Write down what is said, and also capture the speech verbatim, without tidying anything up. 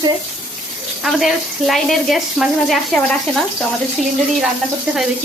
আমাদের লাইনের গ্যাস মাঝে মাঝে আসে, আবার আসে না, তো আমাদের সিলিন্ডারই রান্না করতে হয় বেশি।